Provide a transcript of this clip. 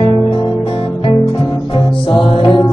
Silence.